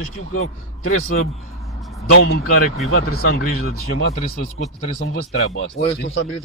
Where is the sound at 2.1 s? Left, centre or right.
Left.